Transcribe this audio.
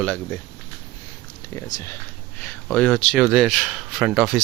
লাগবে। ঠিক আছে, ওই হচ্ছে ওদের ফ্রন্ট অফিস।